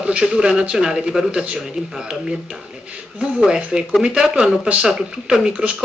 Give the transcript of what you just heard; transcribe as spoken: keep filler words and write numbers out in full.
Procedura nazionale di valutazione di impatto ambientale. W W F e Comitato hanno passato tutto al microscopio.